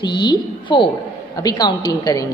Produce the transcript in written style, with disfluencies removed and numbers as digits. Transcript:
3 4। अभी काउंटिंग करेंगे।